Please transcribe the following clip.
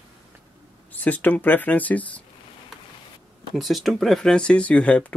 System preferences. In system preferences, you have to